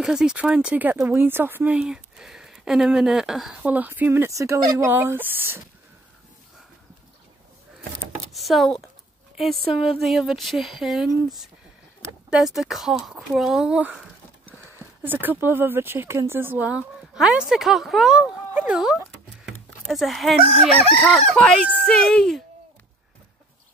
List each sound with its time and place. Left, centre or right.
0.0 s speech: centre; by 1.8 s right
1.8 s speech: centre
3.6 s speech: right
4.3 s speech: right
4.9 s speech: right
8.3 s speech: centre
14.7 s speech: right
16.6 s speech: centre
19.4 s crowing: centre
21.7 s speech: centre